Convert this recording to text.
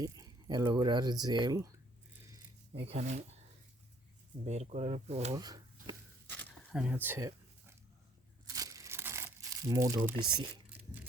অ্যালোভেরার jail এখানে বের করার পর আমি হচ্ছে মধু দিছি।